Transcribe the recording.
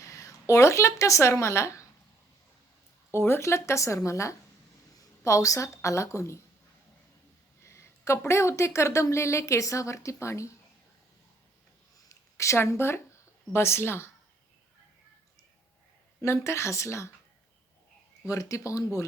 ओळखलत का सर मला? ओळखलत का सर मला? पावसात आला कोणी. कपडे होते कर्दमलेले, केसावरती पाणी. क्षणभर बसला, नंतर हसला, वरती पाहून बोलला.